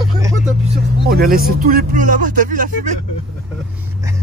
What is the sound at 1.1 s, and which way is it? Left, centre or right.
Speech, right.